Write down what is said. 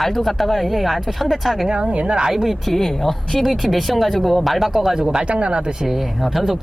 말도 갖다가 이제 아주 현대차 그냥 옛날 IVT, CVT 미션 가지고 말 바꿔가지고 말장난 하듯이 변속.